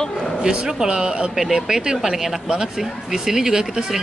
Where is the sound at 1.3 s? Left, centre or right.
Centre.